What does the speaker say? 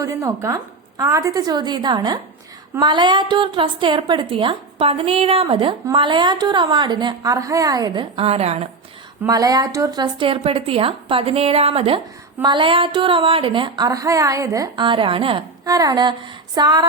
ചോദ്യം നോക്കാം. ആദ്യത്തെ ചോദ്യം ഇതാണ്. മലയാറ്റൂർ ട്രസ്റ്റ് ഏർപ്പെടുത്തിയ 17ാമത് മലയാറ്റൂർ അവാർഡിന് അർഹയായത് ആരാണ്? മലയാറ്റൂർ ട്രസ്റ്റ് ഏർപ്പെടുത്തിയ 17ാമത് മലയാറ്റൂർ അവാർഡിന് അർഹയായത് ആരാണ്? സാറ.